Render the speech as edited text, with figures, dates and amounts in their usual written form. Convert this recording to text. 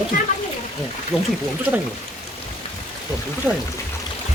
어, 이거 엄청 이뻐. 엄청 쫓아다니는 거야. 어, 이거 쫓아다니는 거야.